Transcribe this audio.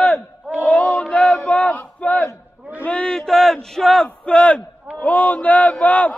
Ohne Waffen! Frieden schaffen! Ohne Waffen!